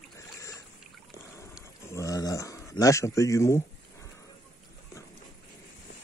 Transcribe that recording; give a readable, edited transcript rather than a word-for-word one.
Voilà. Lâche un peu du mou.